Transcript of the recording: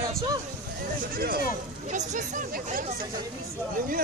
Bez przesady.